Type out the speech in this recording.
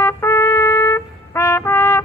(no speech)